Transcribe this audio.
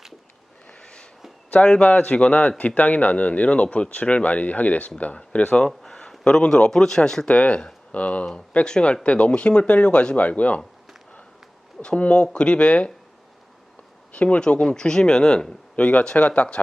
짧아지거나 뒷땅이 나는 이런 어프로치를 많이 하게 됐습니다. 그래서 여러분들 어프로치 하실 때 백스윙 할 때 너무 힘을 빼려고 하지 말고요. 손목 그립에 힘을 조금 주시면은 여기가 채가 딱